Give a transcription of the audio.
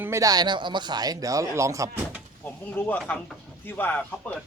ไม่ได้นะเอามาขายเดี๋ยวลองขับ ผมเพิ่งรู้ว่าคำที่ว่าเขาเปิด